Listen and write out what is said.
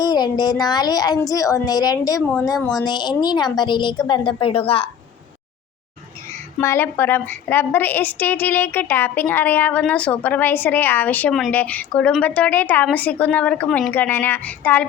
2451233 എന്നീ നമ്പറിലേക്ക് ബന്ധപ്പെടുക. മലപ്പുറം റബ്ബർ എസ്റ്റേറ്റിലേക്ക് ടാപ്പിംഗ് അറിയാവുന്ന സൂപ്പർവൈസറെ ആവശ്യമുണ്ട്. കുടുംബത്തോടെ താമസിക്കുന്നവർക്ക് മുൻഗണന.